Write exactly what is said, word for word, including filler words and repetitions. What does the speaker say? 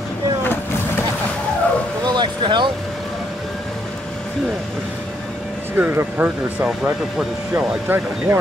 A little extra help. Yeah. She's gonna end up hurting herself right before the show. I tried to warn.